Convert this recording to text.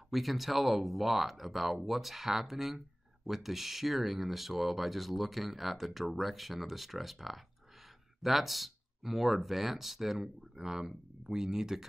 We can tell a lot about what's happening with the shearing in the soil by just looking at the direction of the stress path. That's more advanced than we need to